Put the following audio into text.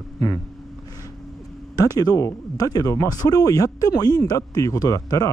うん。だけど、まあ、それをやってもいいんだっていうことだったら、